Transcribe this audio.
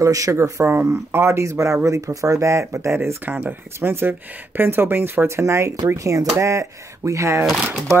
Sugar from Aldi's, but I really prefer that, but that is kind of expensive. Pinto beans for tonight, 3 cans of that. We have butter.